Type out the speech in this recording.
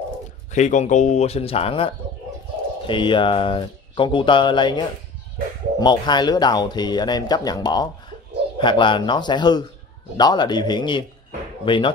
Khi con cu sinh sản á thì con cu tơ lên á, một hai lứa đầu thì anh em chấp nhận bỏ, hoặc là nó sẽ hư, đó là điều hiển nhiên, vì nó.